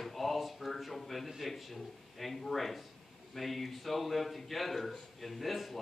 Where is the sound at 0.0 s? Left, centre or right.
Centre.